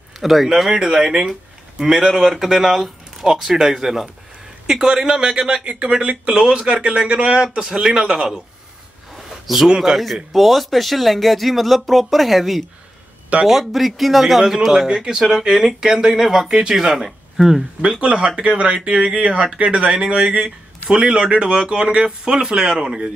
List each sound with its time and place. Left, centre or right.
0.2 s speech: centre
9.5 s speech: centre
9.9 s speech: centre
10.3 s speech: centre
18.0 s speech: right